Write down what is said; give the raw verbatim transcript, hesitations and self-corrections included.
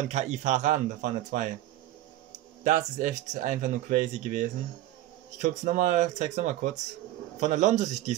K I-Fahrern, da fahren ja zwei. Das ist echt einfach nur crazy gewesen. Ich guck's nochmal, zeig's nochmal kurz. Von Alonso sich dies.